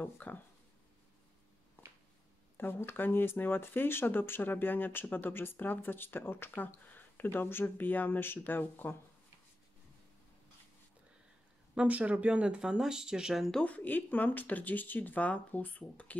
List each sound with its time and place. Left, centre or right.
0.0 s speech: left
2.5 s speech: left
11.7 s speech: centre
13.7 s speech: left